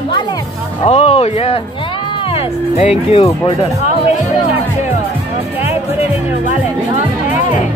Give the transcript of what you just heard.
Wallet. Oh, yeah. Yes. Thank you for that. Always protect you. Okay, put it in your wallet. Okay.